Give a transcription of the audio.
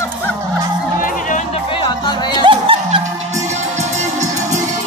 Heroine त केही हतार भइहाल्छ।